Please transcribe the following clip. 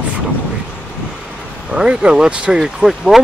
Comfortably. All right, now let's take a quick moment.